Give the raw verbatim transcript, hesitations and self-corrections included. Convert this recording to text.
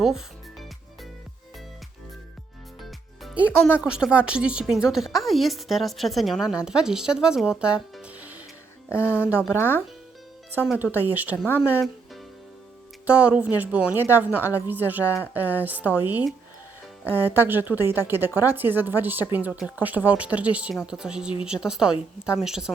I ona kosztowała trzydzieści pięć złotych, a jest teraz przeceniona na dwadzieścia dwa złote. E, dobra, co my tutaj jeszcze mamy? To również było niedawno, ale widzę, że, e, stoi. E, także tutaj takie dekoracje za dwadzieścia pięć złotych. Kosztowało czterdzieści, no to co się dziwić, że to stoi. Tam jeszcze są